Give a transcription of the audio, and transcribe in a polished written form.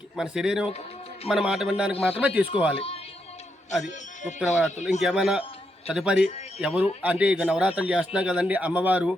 మన శరీరం మన మాట వినడానికి మాత్రమే తీసుకోవాలి. అది గుప్త నవరాత్రులు. ఇంకేమైనా తదుపరి ఎవరు అంటే ఇక నవరాత్రులు చేస్తున్నాం కదండి, అమ్మవారు.